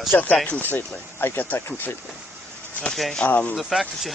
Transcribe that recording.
Get that completely. I get that completely. Okay. The fact that you